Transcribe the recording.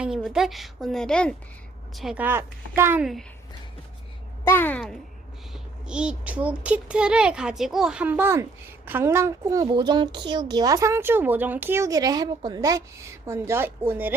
이분들, 오늘은 제가 딴 이 두 키트를 가지고 한번 강낭콩 모종 키우기와 상추 모종 키우기를 해볼 건데, 먼저 오늘은